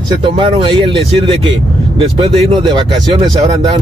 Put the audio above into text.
Se tomaron ahí el decir de que después de irnos de vacaciones ahora andaban.